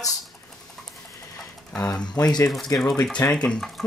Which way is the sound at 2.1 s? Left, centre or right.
Left.